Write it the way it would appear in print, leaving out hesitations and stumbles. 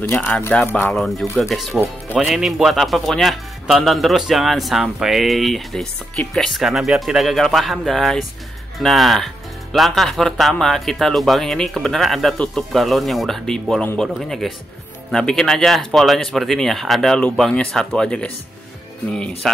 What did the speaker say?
Tentunya ada balon juga guys. Wow, pokoknya ini buat apa? Pokoknya tonton terus, jangan sampai di skip guys, karena biar tidak gagal paham guys. Nah, langkah pertama kita lubangnya ini kebenaran ada tutup galon yang udah dibolong-bolongin ya guys. Nah, bikin aja polanya seperti ini ya. Ada lubangnya satu aja guys. Nih,